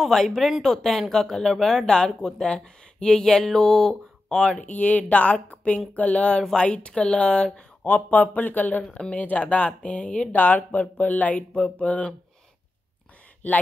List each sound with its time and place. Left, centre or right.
0.0 s speech: centre
4.6 s speech: left
13.4 s speech: left